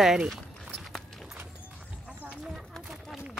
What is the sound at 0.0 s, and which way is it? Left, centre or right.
Speech, centre.